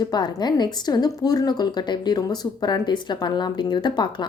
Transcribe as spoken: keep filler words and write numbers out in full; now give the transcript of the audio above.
பாருங்கள். நெக்ஸ்ட் வந்து பூரண கொழுக்கட்டை எப்படி ரொம்ப சூப்பரான டேஸ்ட்டில் பண்ணலாம் அப்படிங்கிறத பார்க்கலாம்.